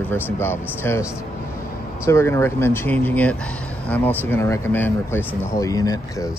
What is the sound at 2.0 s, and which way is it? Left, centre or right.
Speech, centre.